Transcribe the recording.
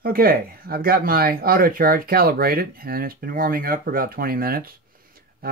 Okay, I've got my AutoCharge calibrated, and it's been warming up for about 20 minutes.